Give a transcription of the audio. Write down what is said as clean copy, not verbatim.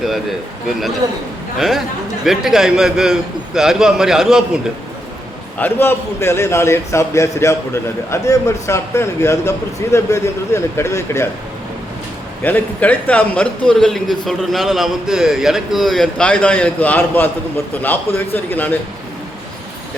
அது நல்ல வெட்டுக்காய் மாதிரி அருவா மாதிரி அருவா பூண்டு இலையை 4 ஏட்டு சாப்பிட்டியா சரியாக போடுனாரு. அதே மாதிரி சாப்பிட்டா எனக்கு அதுக்கப்புறம் சீதபேதின்றது எனக்கு கிடையவே கிடையாது. எனக்கு கிடைத்த மருத்துவர்கள் இங்கே சொல்கிறதுனால நான் வந்து எனக்கு என் தாய் தான் எனக்கு ஆரம்பத்துக்கு மருத்துவர். 40 வயசு வரைக்கும் நான்.